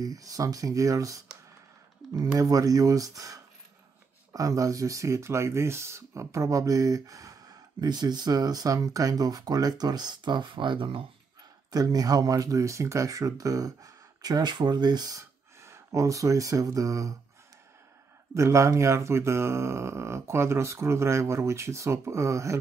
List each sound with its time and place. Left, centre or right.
0.0 s speech: right
11.7 s speech: right
15.1 s speech: right
18.3 s speech: right